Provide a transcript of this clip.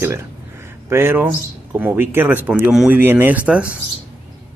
Ver. Pero como vi que respondió muy bien estas.